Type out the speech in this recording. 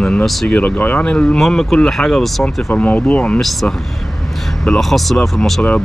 الناس يجي يرجعوا، يعني المهم كل حاجة بالسنتي، فالموضوع مش سهل بالأخص بقى في المشاريع.